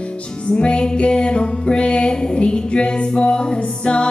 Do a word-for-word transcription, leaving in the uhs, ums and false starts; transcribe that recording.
She's making a pretty dress for her son.